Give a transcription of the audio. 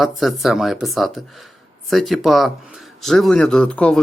ACC має писати. Це типа живлення додаткових.